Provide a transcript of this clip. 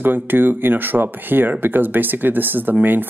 Going to show up here because basically this is the main